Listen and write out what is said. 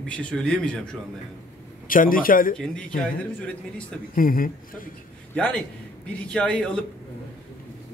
Bir şey söyleyemeyeceğim şu anda yani. Ama Kendi hikaye. Kendi hikayelerimizi üretmeliyiz tabii ki. Tabii ki. Yani bir hikayeyi alıp